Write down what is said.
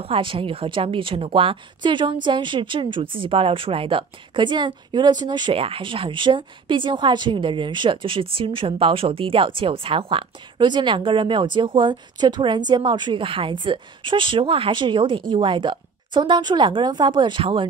华晨宇和张碧晨的瓜，最终将是正主自己爆料出来的。可见娱乐圈的水啊还是很深。毕竟华晨宇的人设就是清纯保守低调且有才华，如今两个人没有结婚，却突然间冒出一个孩子，说实话还是有点意外的。从当初两个人发布的长文。